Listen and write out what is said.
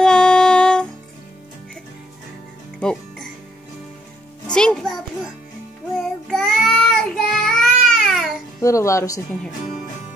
La. Oh. Sing. A little louder so you can hear.